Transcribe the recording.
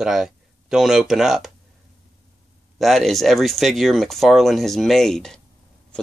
That I don't open up. That is every figure McFarlane has made for